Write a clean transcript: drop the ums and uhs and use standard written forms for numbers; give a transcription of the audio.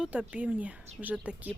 Тут півні вже такі.